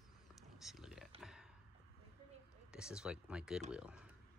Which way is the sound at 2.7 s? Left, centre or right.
Centre.